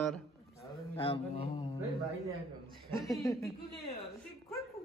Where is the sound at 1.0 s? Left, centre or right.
Left.